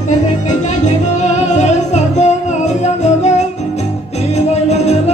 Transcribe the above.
El rey ya llegó. Se sacó Adrián Gogó y bailó en el